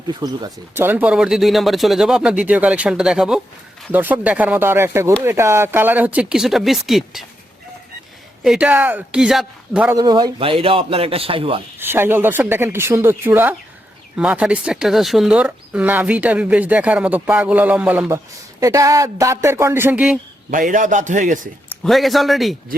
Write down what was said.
একটু সুযোগ আছে। চলেন পরবর্তী 2 নম্বরে চলে যাবো, আপনার দ্বিতীয় কালেকশনটা দেখাবো। দর্শক, দেখার মতো আরো একটা গরু, এটা কালারে হচ্ছে কিছুটা বিস্কিট। এটা কি জাত ধরা যাবে ভাই? ভাই এটাও আপনার একটা শাহিওয়াল। শাহিওয়াল। দর্শক দেখেন কি সুন্দর চূড়া, মাথার স্ট্রাকচারটা সুন্দর, নাভি টাভি বেশ দেখার মতো, পা গুলা লম্বা লম্বা। এটা দাঁতের কন্ডিশন কি? ভাই এটাও দাঁত হয়ে গেছে। হয়ে গেছে অলরেডি? জি।